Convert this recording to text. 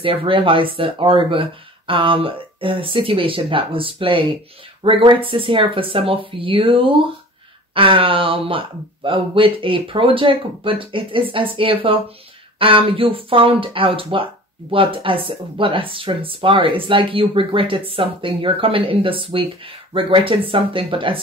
They've realized the horrible situation that was played. Regrets is here for some of you with a project, but it is as if you found out what has transpired. It's like you regretted something. You're coming in this week regretting something, but as